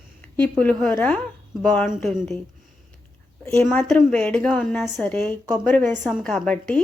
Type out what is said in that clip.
ఈ పులిహోర బాగుంటుంది. ఏమాత్రం వేడిగా ఉన్నా సరే కొబ్బరి వేసాం కాబట్టి.